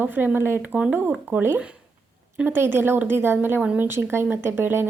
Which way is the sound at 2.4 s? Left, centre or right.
Right.